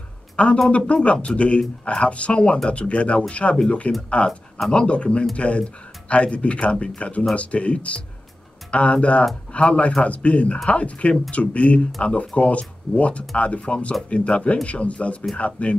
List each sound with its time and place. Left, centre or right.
0.7 s speech: left